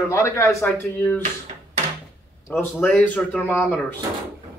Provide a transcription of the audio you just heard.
A lot of guys like to use those laser thermometers.